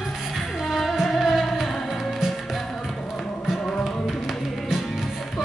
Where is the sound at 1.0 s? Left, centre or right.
Centre.